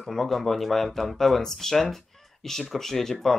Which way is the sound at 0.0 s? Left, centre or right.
Centre.